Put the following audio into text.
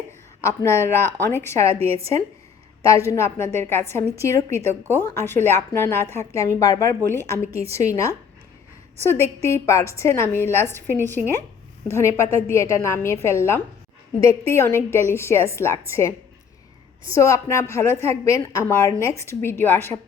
আপনারা অনেক সাড়া দিয়েছেন, তার জন্য আপনাদের কাছে আমি চিরকৃতজ্ঞ। আসলে আপনারা না থাকলে আমি বারবার বলি আমি কিছুই না। সো দেখতেই পারছেন আমি লাস্ট ফিনিশিংয়ে ধনেপাতা দিয়ে এটা নামিয়ে ফেললাম। দেখতেই অনেক ডেলিশিয়াস লাগছে। সো আপনারা ভালো থাকবেন। আমার নেক্সট ভিডিও আসা।